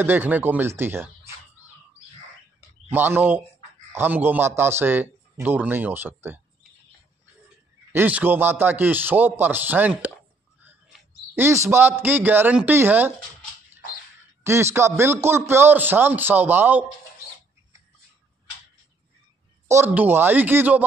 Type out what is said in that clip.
देखने को मिलती है। मानो हम गौ माता से दूर नहीं हो सकते। इस गौ माता की 100% इस बात की गारंटी है कि इसका बिल्कुल प्योर शांत स्वभाव और दुहाई की जो।